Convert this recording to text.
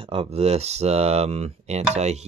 Of this anti-heat.